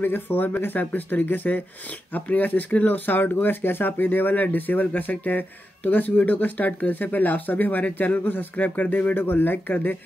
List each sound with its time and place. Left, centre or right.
0.0 s speech: left